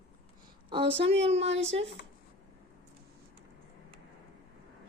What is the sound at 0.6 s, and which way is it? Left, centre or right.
Speech, right.